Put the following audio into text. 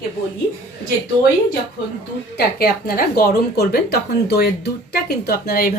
বলি যে দই যখন দুধটাকে আপনারা গরম করবেন তখন দইয়ের দুধটা কিন্তু আপনারা এভাবে।